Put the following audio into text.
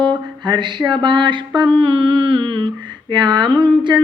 Harshabashpam വ്യാമുഞ്ച.